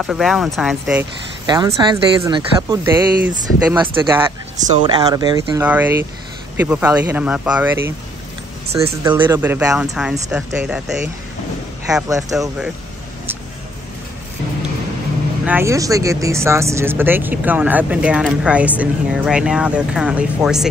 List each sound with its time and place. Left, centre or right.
0.0 s speech: centre
1.4 s speech: centre
12.1 s speech: centre
12.4 s speech: centre
15.4 s speech: centre